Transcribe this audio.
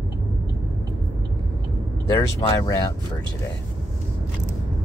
There's my rant for today.